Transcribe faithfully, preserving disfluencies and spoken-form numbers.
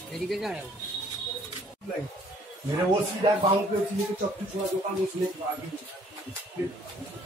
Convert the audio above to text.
এদিকে দাঁড়াও। मेरे वो सीधा गाँव के चीज के चक्कू छुआ दुकान उसने।